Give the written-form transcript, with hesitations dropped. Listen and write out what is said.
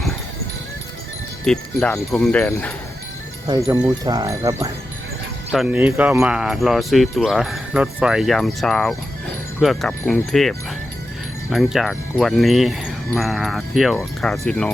ติดด่านพรมแดน ไทยกัมพูชาครับ ตอนนี้ก็มารอซื้อตั๋วรถไฟยามเช้า เพื่อกลับกรุงเทพ หลังจากวันนี้มาเที่ยวคาสิโน